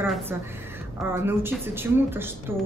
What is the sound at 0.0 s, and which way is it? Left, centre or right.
A woman's voice, centre.